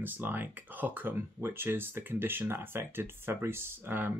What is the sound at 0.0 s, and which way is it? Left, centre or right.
Speech, right.